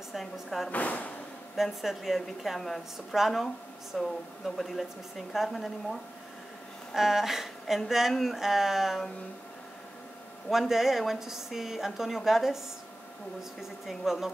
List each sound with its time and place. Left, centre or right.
0.1 s a woman's voice: centre
0.7 s speech: left
1.6 s a woman's voice: centre
7.0 s speech: centre
10.7 s speech: centre